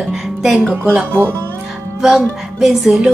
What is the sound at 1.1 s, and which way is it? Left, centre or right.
Speech, right.